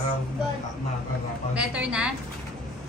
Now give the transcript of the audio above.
Better na?